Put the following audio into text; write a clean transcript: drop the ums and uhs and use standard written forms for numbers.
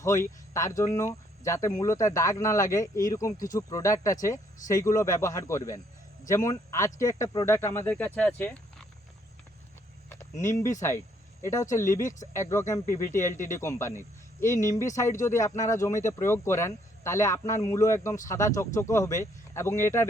হয় তার জন্য যাতে মূলত দাগ না লাগে এইরকম কিছু প্রোডাক্ট আছে, সেইগুলো ব্যবহার করবেন। যেমন আজকে একটা প্রোডাক্ট আমাদের কাছে আছে নিম্বিসাইড। এটা হচ্ছে লিবিক্স অ্যাগ্রোকেম PVT LTD কোম্পানির। এই নিম্বিসাইড যদি আপনারা জমিতে প্রয়োগ করেন তাহলে আপনার মূলো একদম সাদা চকচকে হবে এবং এটা।